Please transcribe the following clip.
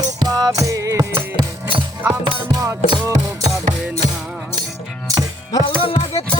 পাবে, আমার মতো পাবে না। ভালো লাগে।